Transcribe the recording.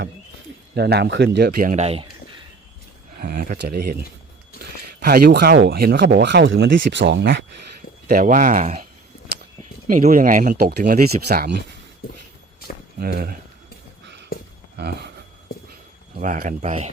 แล้วน้ำขึ้นเยอะเพียงใด ก็จะได้เห็น พายุเข้าเห็นว่าเขาบอกว่าเข้าถึงวันที่12นะ แต่ว่า ไม่รู้ยังไงมันตกถึงวันที่13เออ เอา ว่ากันไป